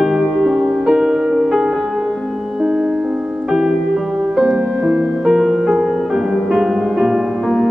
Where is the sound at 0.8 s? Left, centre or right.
Centre.